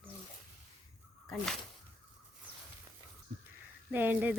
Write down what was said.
കണ്ടോ, വേണ്ട.